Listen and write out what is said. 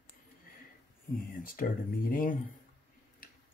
And start a meeting.